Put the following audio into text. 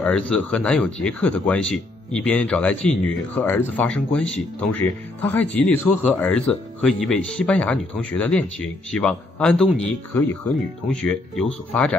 儿子和男友杰克的关系，一边找来妓女和儿子发生关系，同时他还极力撮合儿子和一位西班牙女同学的恋情，希望安东尼可以和女同学有所发展。